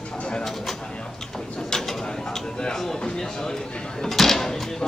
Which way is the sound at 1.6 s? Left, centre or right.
Centre.